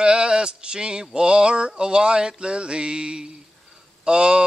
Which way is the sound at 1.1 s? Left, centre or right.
Right.